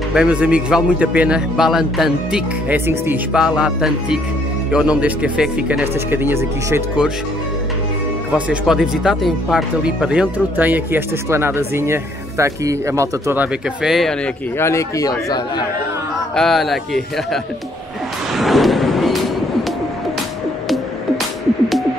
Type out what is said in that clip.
Bem, meus amigos, vale muito a pena. Balatantik, é assim que se diz, Balatantik é o nome deste café que fica nestas escadinhas aqui cheio de cores, que vocês podem visitar. Tem parte ali para dentro, tem aqui esta esplanadazinha, que está aqui a malta toda a ver café. Olhem aqui eles, olha, olha aqui.